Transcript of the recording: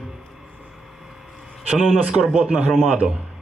Шановна скорботна громадо!